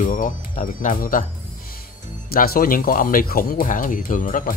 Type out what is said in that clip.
Tại Việt Nam chúng ta. Đa số những con âm ly khủng của hãng thì thường nó rất là.